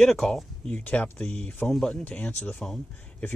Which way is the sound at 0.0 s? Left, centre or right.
Centre.